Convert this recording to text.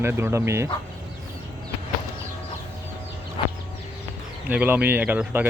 দুটোটা মেয়ে। এগুলো আমি 1100 টাকা।